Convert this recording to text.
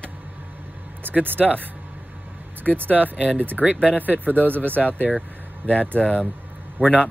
It's good stuff. It's good stuff, and it's a great benefit for those of us out there that we're not